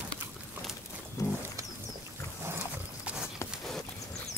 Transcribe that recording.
(no speech)